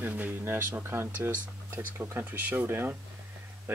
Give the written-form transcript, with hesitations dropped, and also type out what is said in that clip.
In the national contest, Texaco Country Showdown.